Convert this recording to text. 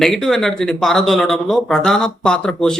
Negative ఎనర్జీని పారదోలడంలో ప్రధాన పాత్ర.